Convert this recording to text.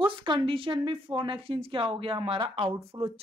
उस कंडीशन में foreign exchange क्या हो गया हमारा आउटफ्लो।